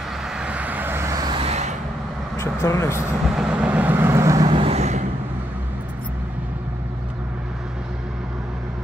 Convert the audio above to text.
14.